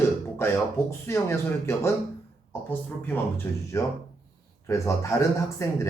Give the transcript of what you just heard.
볼까요? 복수형의 소유격은 apostrophe만 붙여주죠. 그래서 다른 학생들의.